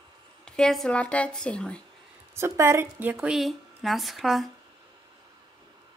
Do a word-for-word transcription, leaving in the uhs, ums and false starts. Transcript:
Dvě zlaté cihly. Super, děkuji, naschle.